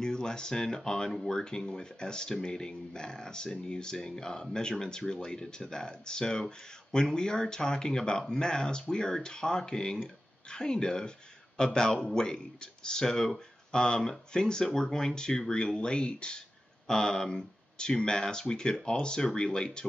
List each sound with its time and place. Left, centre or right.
0.0 s speech: centre